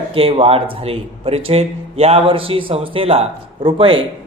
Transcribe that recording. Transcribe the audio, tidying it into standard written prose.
वाढ झाली. परिच्छेद. यावर्षी संस्थेला रुपये.